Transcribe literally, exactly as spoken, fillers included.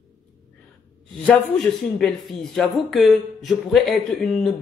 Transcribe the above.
J'avoue, je suis une belle fille. J'avoue que je pourrais être une